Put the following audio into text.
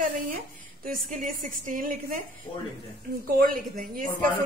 कर रही हैं तो इसके लिए 16 लिख दें, कोड लिख दें। ये इसका।